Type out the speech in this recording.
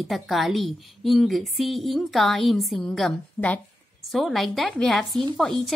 Thakkali, Ing, C, Ing, Ka, Im, Singam. That. So like that we have seen for each.